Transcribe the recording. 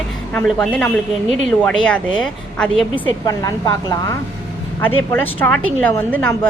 நம்மளுக்கு நீடில் உடையாது. அது எப்படி செட் பண்ணலான்னு பார்க்கலாம். அதே போல் ஸ்டார்டிங்கில் வந்து நம்ம